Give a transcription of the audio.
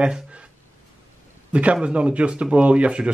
The camera's non-adjustable, you have to adjust